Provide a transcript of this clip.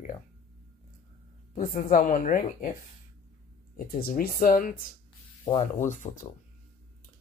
Persons are wondering if it is recent or an old photo.